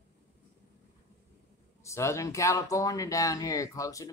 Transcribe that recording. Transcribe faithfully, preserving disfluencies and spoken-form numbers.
Southern California down here, closer to